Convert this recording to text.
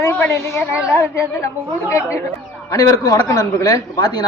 பண்ணிட்டீங்க. நான் எல்லாரும் சேர்ந்து நம்ம வீடு கட்டிடுவோம். அனைவருக்கும் வணக்கம் நண்பர்களே. பார்த்தீங்கன்னா.